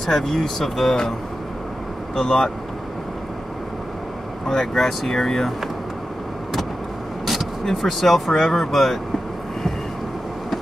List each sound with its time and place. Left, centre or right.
0.0 s speech: centre
2.1 s speech: left
4.5 s speech: centre
7.6 s speech: centre